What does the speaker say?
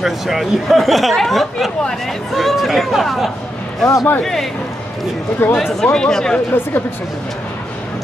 I hope you won it. It's a little Mike. Great. Okay, let's take a picture.